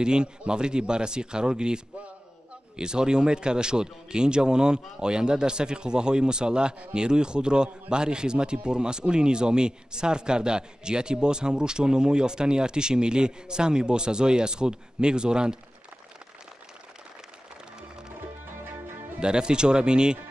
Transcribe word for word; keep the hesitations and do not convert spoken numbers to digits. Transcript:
Мавриди баррасӣ қарор гирифт. Изҳори умед карда шуд, ки ин ҷавонон оянда дар сафи қувваҳои мусаллаҳ нерӯи худро баҳри хизмати пурмасъули низомӣ сарф карда, ҷиҳати боз ҳам рушду нумӯ ёфтани артиши миллӣ саҳми босазое аз худ мегузоранд. Дар рафти чорабинӣ.